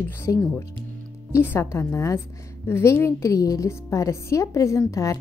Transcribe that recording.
Do Senhor. E Satanás veio entre eles para se apresentar.